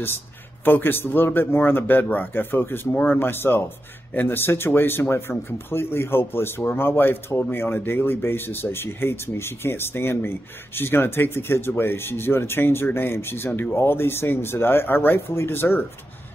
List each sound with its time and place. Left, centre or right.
0.7 s speech: left